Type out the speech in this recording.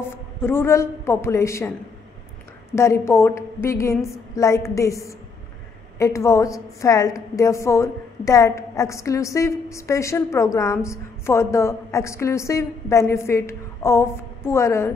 Rural population. The report begins like this. It was felt, therefore, that exclusive special programs for the exclusive benefit of poorer